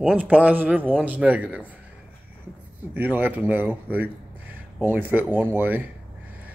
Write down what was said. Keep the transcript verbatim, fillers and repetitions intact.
One's positive, one's negative. You don't have to know. They only fit one way.